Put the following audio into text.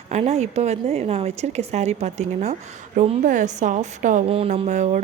ஆனால் இப்போ வந்து நான் வச்சுருக்க சாரீ பார்த்திங்கன்னா ரொம்ப சாஃப்டாகவும் நம்ம.